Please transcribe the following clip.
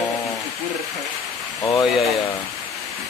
Subur. Oh iya.